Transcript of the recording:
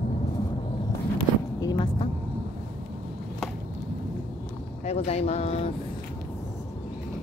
いりますか？おはようございます。